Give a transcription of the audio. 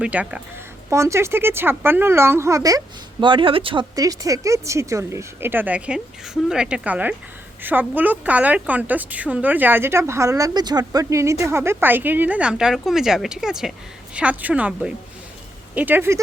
টাকা। 50 থেকে 56 লং হবে, বডি হবে 36 থেকে 46। এটা দেখেন সুন্দর একটা কালার, সবগুলো কালার কন্ট্রাস্ট সুন্দর। যার যেটা ভালো লাগবে ঝটপট নিয়ে নিতে হবে, পাইকারি নিলে দামটা আরও কমে যাবে, ঠিক আছে? 790। এটার ভিতর।